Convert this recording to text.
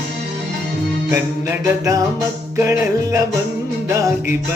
ಕನ್ನಡದ ಮಕ್ಕಳೆಲ್ಲ ಒಂದಾಗಿ.